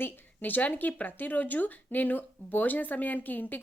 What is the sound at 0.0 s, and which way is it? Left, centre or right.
Speech, left.